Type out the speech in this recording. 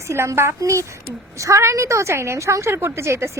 বা আপনি সরাই নিতেও চাইনি, আমি সংসার করতে চাইতেছি।